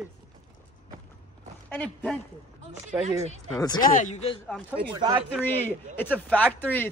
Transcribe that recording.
And it dented. It's right here. No, it's okay. Yeah, you guys. I'm telling you, It's factory. It's a factory.